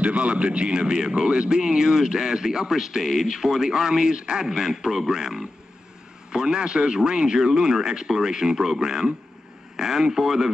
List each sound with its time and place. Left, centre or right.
0.0 s a man's voice: right
4.5 s a man's voice: centre